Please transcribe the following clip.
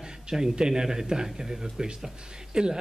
già in tenera età che aveva questo. E là